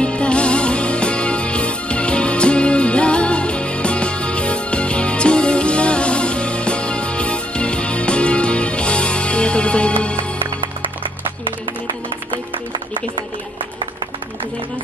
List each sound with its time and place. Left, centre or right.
0.0 s music: left